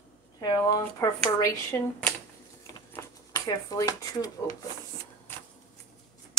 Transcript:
Tear along perforation carefully to open.